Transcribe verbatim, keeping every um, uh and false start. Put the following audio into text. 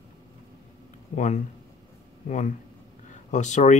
One, one. Oh, sorry.